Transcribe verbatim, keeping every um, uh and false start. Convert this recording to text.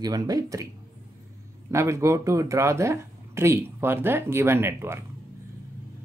Given by three. Now we'll go to draw the tree for the given network.